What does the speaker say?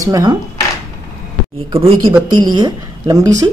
इसमें हम एक रुई की बत्ती ली है लंबी सी।